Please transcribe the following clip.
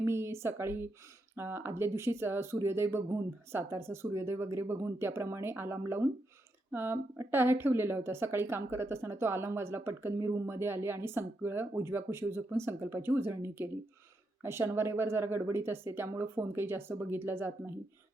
मी सकाळी आदल्या दिवशीच सूर्योदय बघून, सातारचा सूर्योदय वगैरे बघून त्याप्रमाणे अलार्म लावून ठेवलेला होता. सकाळी काम करत असताना तो अलार्म वाजला, पटकन मी रूममध्ये आले आणि सगळं उजव्या कुशीवर झोपून संकल्पाची उजळणी केली. शनिवार रविवार जरा गडबडीत असते, त्यामुळं फोन काही जास्त बघितला जात नाही.